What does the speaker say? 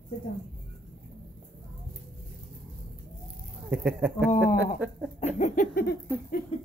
Sit down. Oh.